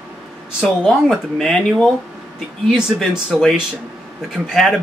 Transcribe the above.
So along with the manual, the ease of installation, the compatibility